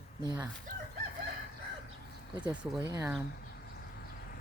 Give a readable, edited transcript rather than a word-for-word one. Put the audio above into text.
นี่ค่ะ ก็จะสวยงาม